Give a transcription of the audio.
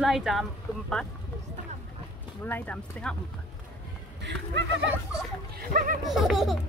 Mulai jam 4. Mulai jam 3.30.